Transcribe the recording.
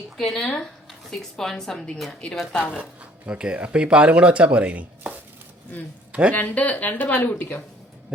ചിക്കന് 6 point something, 26. Okay, അപ്പൊ ഈ പാലും കൂടെ വെച്ചാ പോരെ ഇനി? രണ്ട് രണ്ട് പാല് കൂട്ടിക്കോ.